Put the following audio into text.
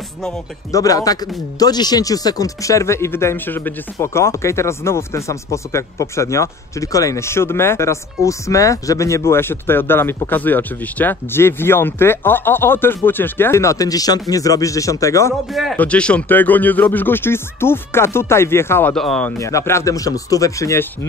Z nową techniką. Dobra, tak do 10 sekund przerwy i wydaje mi się, że będzie spoko. Okej, teraz znowu w ten sam sposób jak poprzednio, czyli kolejny siódmy, teraz ósmy, żeby nie było, ja się tutaj oddalam i pokazuję oczywiście. Dziewiąty, o, to już było ciężkie. Ty no, ten dziesiąty, nie zrobisz dziesiątego? Zrobię! Do dziesiątego nie zrobisz, gościu, i stówka tutaj wjechała do... O nie, naprawdę muszę mu stówę przynieść.